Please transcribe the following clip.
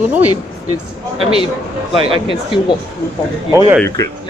Don't know if it's, I mean, like I can still walk through from here. Oh yeah, you could.